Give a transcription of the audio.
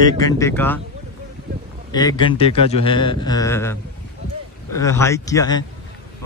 एक घंटे का जो है हाइक किया है।